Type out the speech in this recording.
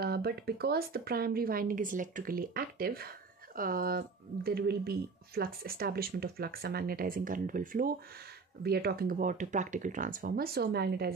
But because the primary winding is electrically active, there will be flux, establishment of flux, a magnetizing current will flow. We are talking about a practical transformer, so a magnetizing